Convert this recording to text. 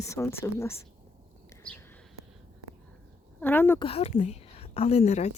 Сонце в нас. Ранок гарний, але не радісний.